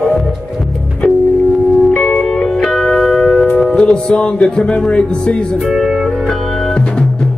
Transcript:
Little song to commemorate the season.